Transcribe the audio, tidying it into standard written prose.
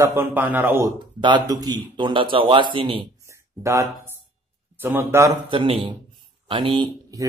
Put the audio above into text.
आपण पाहणार आहोत दातदुखी, तोंडाचा वास येणे, दात चमकदार करणे आणि.